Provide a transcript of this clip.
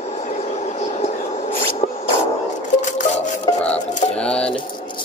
Oh, crap again.